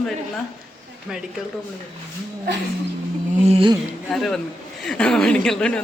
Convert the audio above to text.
വരുന്ന മെഡിക്കൽ റൂമിൽ ആര് വന്ന് മെഡിക്കൽ റൂമിൽ.